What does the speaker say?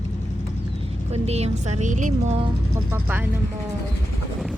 Kundi yung sarili mo, kung papaano mo.